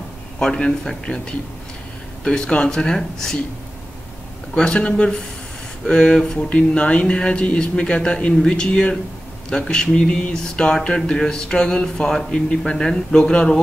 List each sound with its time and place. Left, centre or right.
0.4 s speech: centre
4.6 s a man's voice: left